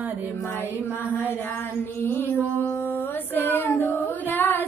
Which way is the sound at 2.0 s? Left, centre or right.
Left.